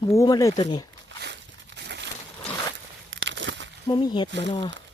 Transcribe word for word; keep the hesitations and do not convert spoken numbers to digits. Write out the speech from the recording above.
บูมาเลยตัวนี้ มันมีเห็ดบ่นอ